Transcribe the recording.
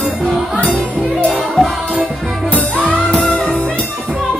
I can hear you.